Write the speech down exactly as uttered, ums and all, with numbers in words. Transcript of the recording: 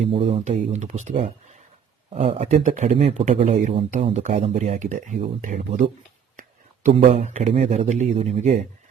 ಮೂಡಿರುವಂಥ ಈ ಒಂದು ಪುಸ್ತಕ ಅತ್ಯಂತ ಕಡಿಮೆ ಪುಟಗಳ ಇರುವಂಥ ಒಂದು ಕಾದಂಬರಿಯಾಗಿದೆ ಇದು ಅಂತ ಹೇಳ್ಬೋದು. ತುಂಬ ಕಡಿಮೆ ದರದಲ್ಲಿ ಇದು ನಿಮಗೆ.